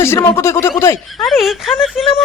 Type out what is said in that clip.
Cinema কোথায় কোথায় কোথায়? আরে এখানে সিনেমা।